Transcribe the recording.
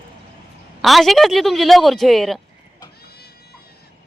अशी कसली तुमची लगोर छेर?